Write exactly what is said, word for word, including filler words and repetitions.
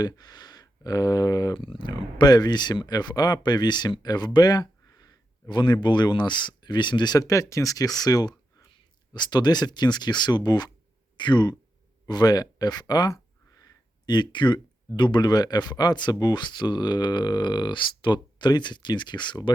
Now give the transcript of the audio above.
P вісім F A, P вісім F B. Вони були у нас вісімдесят п'ять кінських сил, сто десять кінських сил був Q V F A і Q W F A це був сто тридцять кінських сил.